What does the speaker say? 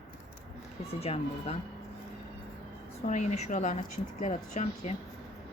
Keseceğim buradan. Sonra yine şuralarına çintikler atacağım ki.